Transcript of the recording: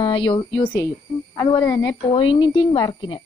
Use ചെയ്യും. അതുപോലെ തന്നെ പോയിന്റിങ് വർക്കിന്.